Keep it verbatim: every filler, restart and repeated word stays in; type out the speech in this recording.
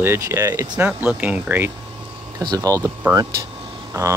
Yeah, it's not looking great because of all the burnt. Um,